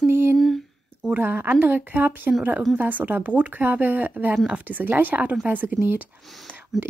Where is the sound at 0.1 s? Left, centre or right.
Right.